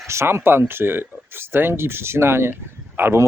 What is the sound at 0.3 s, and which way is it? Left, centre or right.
Speech, right.